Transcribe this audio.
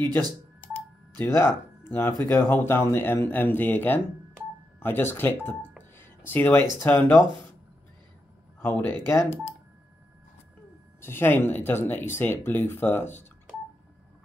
You just do that. Now if we go hold down the MD again, I just click the, see the way it's turned off? Hold it again. It's a shame that it doesn't let you see it blue first.